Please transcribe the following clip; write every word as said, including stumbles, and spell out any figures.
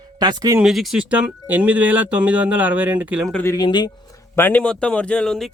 Touch screen music system. ఎనిమిది వేల తొమ్మిది వందల అరవై రెండు కిలోమీటర్ తిరిగింది. బండి మొత్తం ఒరిజినల్ ఉంది.